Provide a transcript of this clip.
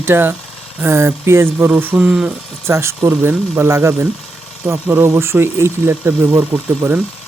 এটা পেঁয়াজ বা রসুন চাষ করবেন বা লাগাবেন, তো আপনারা অবশ্যই এই টিলারটা ব্যবহার করতে পারেন।